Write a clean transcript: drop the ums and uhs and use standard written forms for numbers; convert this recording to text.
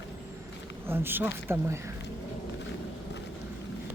Ландшафтами.